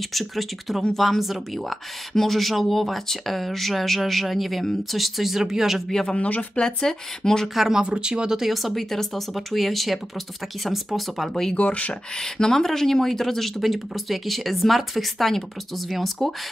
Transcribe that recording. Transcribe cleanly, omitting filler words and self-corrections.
Przykrości, którą Wam zrobiła. Może żałować, że nie wiem, coś zrobiła, że wbiła Wam noże w plecy. Może karma wróciła do tej osoby i teraz ta osoba czuje się po prostu w taki sam sposób albo i gorszy. No mam wrażenie, moi drodzy, że tu będzie po prostu jakieś zmartwychwstanie po prostu związku.